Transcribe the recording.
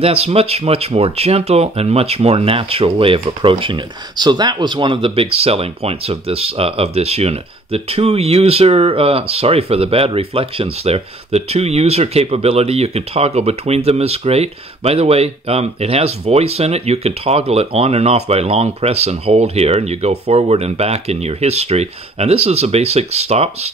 That's much, much more gentle and much more natural way of approaching it. So that was one of the big selling points of this unit. The two-user, sorry for the bad reflections there, the two-user capability, you can toggle between them is great. By the way, it has voice in it. You can toggle it on and off by long press and hold here, and you go forward and back in your history. And this is a basic stop,